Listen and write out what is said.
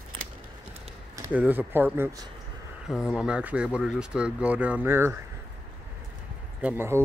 It is apartments. I'm actually able to just go down there. Got my hose.